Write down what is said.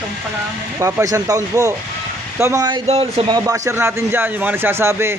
Papa isang taon po. Ito mga idol, sa mga basher natin dyan, yung mga nagsasabi,